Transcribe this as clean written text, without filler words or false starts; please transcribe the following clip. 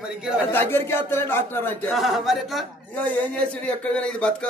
దగ్గరికి వస్తలే డాక్టర్ అంటే. మరి ఎట్లా? ఏం చేసిండు ఎక్కడ పోయినా ఇది బతక.